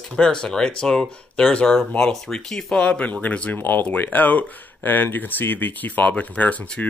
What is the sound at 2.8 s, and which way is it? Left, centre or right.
Speech, left.